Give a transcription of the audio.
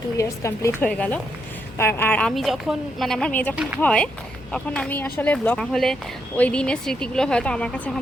2 years complete হয়ে গেল। আর আমি যখন, মানে আমার মেয়ে যখন হয় তখন আমি আসলে ব্লগ, হলে ওই দিনের স্মৃতিগুলো হয়তো আমার কাছে এখন।